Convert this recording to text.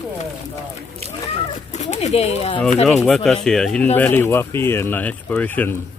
Oh, workers here, Hidden Valley, Wafi and Exploration.